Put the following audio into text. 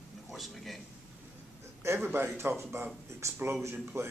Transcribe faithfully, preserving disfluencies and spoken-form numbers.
in the course of a game. Everybody talks about explosion play.